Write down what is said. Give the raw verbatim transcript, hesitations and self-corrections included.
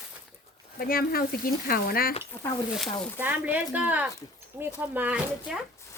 บัดยามเฮาสิกินข้าวนะ เอาเตาเดียวเตา สามเหรียญก็มีความหมายนะจ๊ะ